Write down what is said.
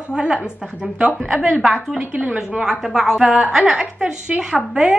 وهلا مستخدمته. من قبل بعتولي كل المجموعة تبعه، فأنا أكثر شيء حبيت.